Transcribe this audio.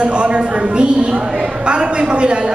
An honor for me para po ipakilala.